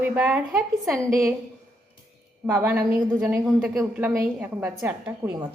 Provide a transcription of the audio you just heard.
রবিবার, happy Sunday. বাবা আমি দুজনে ঘুম থেকে উঠলাম, এই এখন বাজছে 8:20 মতো।